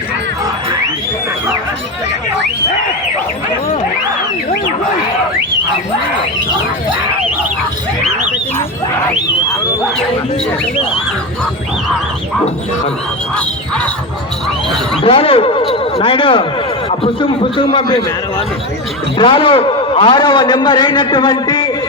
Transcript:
డ్రాలు నాయుడు, ఆ పుస్తకం పంపి. డ్రాలో 6వ నెంబర్ అయినటువంటి.